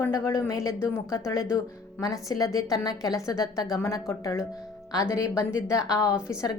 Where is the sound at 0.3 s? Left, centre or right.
Left.